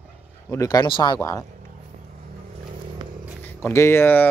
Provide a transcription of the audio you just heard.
Được cái nó sai quả đấy. Còn cái.